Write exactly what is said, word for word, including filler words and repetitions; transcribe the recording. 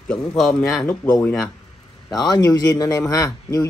Chuẩn form nha, nút ruồi nè. Đó, như zin anh em ha, như.